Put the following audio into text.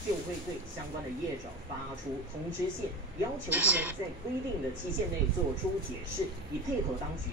就会对相关的业者发出通知信，要求他们在规定的期限内做出解释，以配合当局。